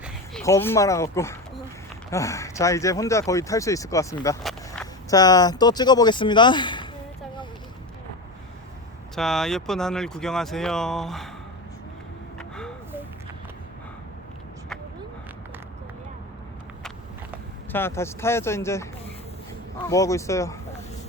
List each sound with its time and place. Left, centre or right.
0.4 s speech: centre
4.4 s walk: centre
5.1 s speech: centre
9.1 s speech: centre
12.4 s a sound: centre
17.7 s speech: centre
19.9 s speech: centre